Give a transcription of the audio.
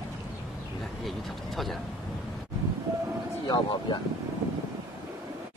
你看这鱼跳起来，既要跑边。